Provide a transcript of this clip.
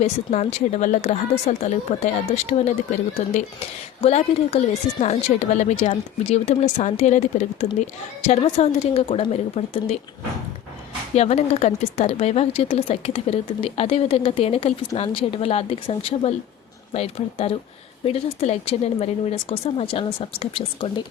వేసి స్నానం చేయడం వల్ల గ్రహదోషాలు తొలగిపోతాయి, అదృష్టం అనేది పెరుగుతుంది. గులాబీ రేకులు వేసి స్నానం చేయడం వల్ల మీ జీవితంలో శాంతి అనేది పెరుగుతుంది. చర్మ సౌందర్యంగా కూడా మెరుగుపడుతుంది, యవ్వనంగా కనిపిస్తారు. వైవాహిక జీవితంలో సఖ్యత పెరుగుతుంది. అదేవిధంగా తేనె కలిపి స్నానం చేయడం వల్ల ఆర్థిక సంక్షోభాలు బయటపడతారు. వీడియో నచ్చితే లైక్ చేయండి. మరిన్ని వీడియోస్ కోసం మా ఛానల్ సబ్స్క్రైబ్ చేసుకోండి.